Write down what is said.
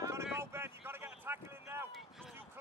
Gotta go, Ben. You gotta get a tackle in now. It's too close.